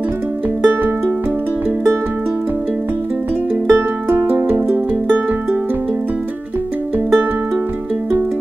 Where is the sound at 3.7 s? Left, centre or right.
Right.